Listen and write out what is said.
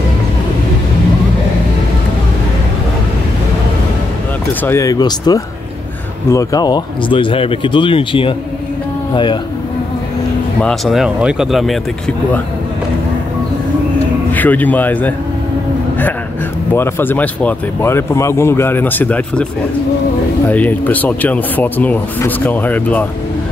Olá, pessoal, e aí, gostou do local? Ó, os dois Herbie aqui, tudo juntinho, ó. Aí, ó. Massa, né? Ó o enquadramento aí que ficou, ó. Show demais, né? Bora fazer mais foto aí. Bora ir pra mais algum lugar aí na cidade fazer foto. Aí, gente, o pessoal tirando foto no Fuscão Herbie lá.